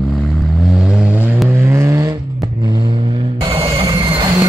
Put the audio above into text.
(no speech)